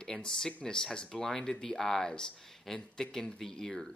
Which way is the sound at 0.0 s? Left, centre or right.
Centre.